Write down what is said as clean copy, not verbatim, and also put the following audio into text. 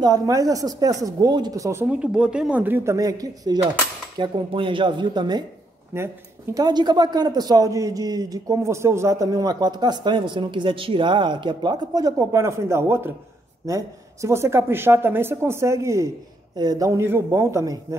Mas essas peças Gold, pessoal, são muito boas. Tem um mandril também aqui, que você já que acompanha já viu também, né? Então é uma dica bacana, pessoal, de como você usar também uma 4 castanha. Você não quiser tirar aqui a placa, pode acoplar na frente da outra, né? Se você caprichar também, você consegue dar um nível bom também, né?